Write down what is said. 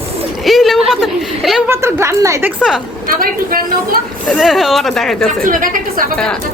এই লেবু পাতার গ্রান নাই, দেখছো? আবার একটু গ্রান নাও তো। ওরা দেখাইতেছে। দেখাইতেছে আবার। হ্যাঁ।